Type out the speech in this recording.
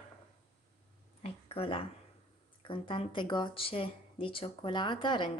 Eccola, con tante gocce di cioccolata rende.